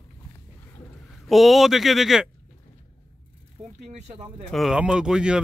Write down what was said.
おお、でけえでけえ。ポンピングしちゃダメだよ。うん、あんま強引に。